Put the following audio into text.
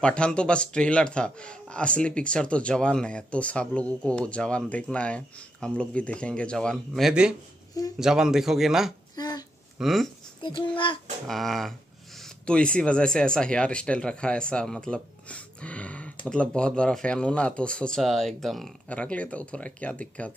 पठान तो बस ट्रेलर था, असली पिक्चर तो जवान है। तो सब लोगों को जवान देखना है, हम लोग भी देखेंगे जवान। मेहदी, जवान देखोगे ना? हाँ। देखूंगा। हाँ, तो इसी वजह से ऐसा हेयर स्टाइल रखा है, ऐसा मतलब बहुत बड़ा फैन हूँ ना, तो सोचा एकदम रख लेता हूँ थोड़ा, क्या दिक्कत।